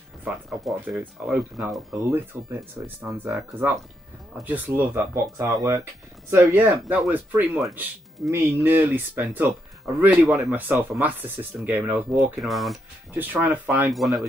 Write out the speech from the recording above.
In fact, what I'll do is I'll open that up a little bit so it stands there, because I just love that box artwork. So yeah, that was pretty much me nearly spent up. I really wanted myself a Master System game, and I was walking around just trying to find one that was